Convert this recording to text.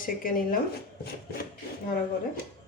সেঁকে নিলাম ভালো করে।